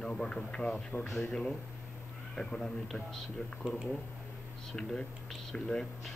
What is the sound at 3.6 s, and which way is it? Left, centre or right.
Speech, centre.